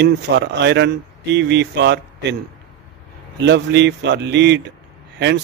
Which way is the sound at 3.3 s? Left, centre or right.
Right.